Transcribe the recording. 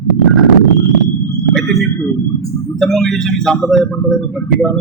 అయితే మీకు ఇంతకుముందు చేసిన మీ సాంప్రదాయ పంటలైన పత్తి కానీ.